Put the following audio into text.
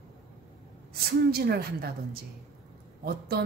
승진을 한다든지 어떤